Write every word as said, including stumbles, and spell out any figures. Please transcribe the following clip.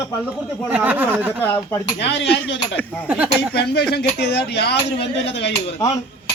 പള്ളിക്കുറത്തി പോണ ആളുകളാണ് ഇതൊക്കെ പഠിച്ചു. ഞാൻ ഒരു കാര്യം ചോദിച്ചോട്ടെ? ഇപ്പൊ ഈ പെൺവേഷം കെട്ടിയതായിട്ട് യാതൊരു ബന്ധമില്ലാത്ത കാര്യം ഇത്. ആണ്.